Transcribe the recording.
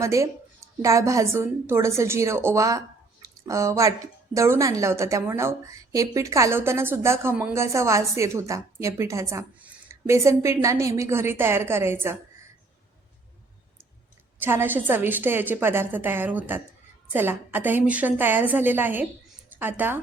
मध्ये डाळ भाजून थोडंसं जिरं, ओवा दळून आणला होता, त्यामुळे ना हे पीठ कालवताना सुद्धा खमंग असा वास येत होता या पिठाचा. बेसन पीठ ना नेहमी घरी तयार करायचं, छान असे चविष्ट याचे पदार्थ तयार होतात. चला, आता हे मिश्रण तयार झालेलं आहे. आता.